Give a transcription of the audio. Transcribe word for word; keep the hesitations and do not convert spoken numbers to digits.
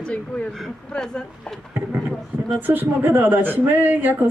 Dziękuję za prezent. No cóż mogę dodać? My jako